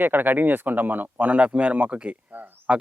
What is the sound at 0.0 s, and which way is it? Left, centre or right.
Speech, right.